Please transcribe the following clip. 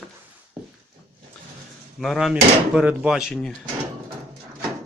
На рамі передбачені.